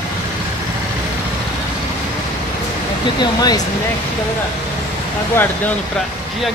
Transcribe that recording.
Aqui eu tenho mais Next, galera, aguardando para.